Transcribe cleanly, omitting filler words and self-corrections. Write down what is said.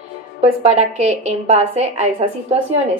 Pues para que en base a esas situaciones.